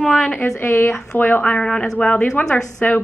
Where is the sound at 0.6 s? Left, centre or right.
Left.